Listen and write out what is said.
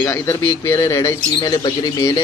इधर भी एक पेयर है, red eyes female है, बजरी मेल है।